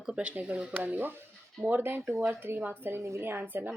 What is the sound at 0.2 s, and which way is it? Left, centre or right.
Speech, right.